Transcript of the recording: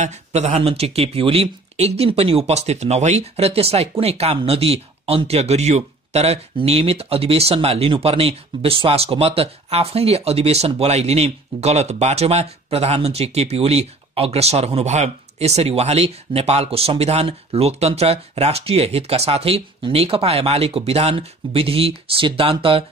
प्रधानमन्त्री केपी ओली एक दिन पनि उपस्थित नभई र त्यसलाई कुनै काम नदिई अन्त्य गरियो। तर नियमित अधिवेशनमा लिनुपर्ने विश्वासको मत आफैले अधिवेशन बोलाइ लिने गलत बाटोमा प्रधानमन्त्री केपी ओली अग्रसर हुनुभयो। यसरी उहाँले नेपालको संविधान, लोकतन्त्र, राष्ट्रिय हितका साथै नेकपा एमालेको विधान, विधि, सिद्धान्त,